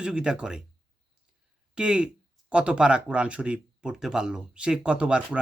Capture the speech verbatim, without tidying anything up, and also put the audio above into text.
প্রতিযোগিতা করে, কে কত পারা কোরআন শরীফ পড়তে পারলো, সে কতবার কোরআন।